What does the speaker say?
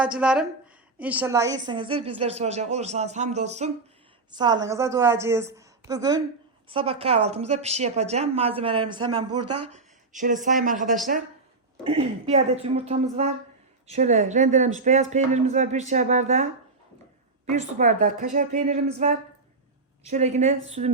Bacılarım, inşallah iyisinizdir. Bizler soracak olursanız hamdolsun. Sağlığınıza duacıyız. Bugün sabah kahvaltımızda pişi yapacağım. Malzemelerimiz hemen burada. Şöyle sayayım arkadaşlar. Bir adet yumurtamız var. Şöyle rendelenmiş beyaz peynirimiz var. Bir çay bardağı. Bir su bardağı kaşar peynirimiz var. Şöyle yine sütümüz.